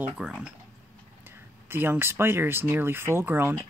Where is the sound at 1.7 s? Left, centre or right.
Right.